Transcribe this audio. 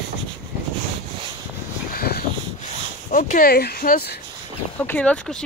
Okay, let's go see.